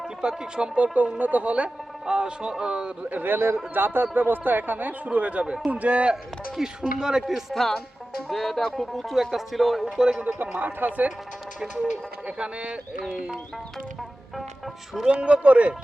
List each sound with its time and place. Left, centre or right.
0.0 s speech: centre
3.2 s speech: right
6.6 s speech: centre
7.5 s speech: centre
9.8 s speech: centre
10.6 s speech: right
11.7 s speech: right
15.0 s speech: right